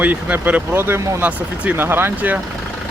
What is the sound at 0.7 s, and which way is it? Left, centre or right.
Speech, right.